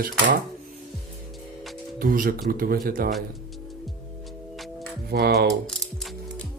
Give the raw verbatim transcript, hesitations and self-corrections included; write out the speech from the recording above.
Книжка дуже круто виглядає. Вау!